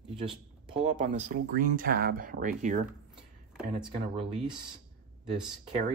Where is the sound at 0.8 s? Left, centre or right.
Centre.